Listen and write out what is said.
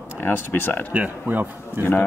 It has to be said. Yeah, we have. You know,